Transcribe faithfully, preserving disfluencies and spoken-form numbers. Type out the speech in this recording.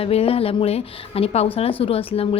वेळ झाल्यामुळे आणि पावसाळा सुरू असल्यामुळे.